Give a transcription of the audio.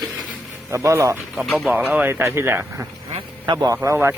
ก็บ่หรอกก็บ่บอกแล้วไว้แต่ที่แรก ถ้าบอกแล้วว่า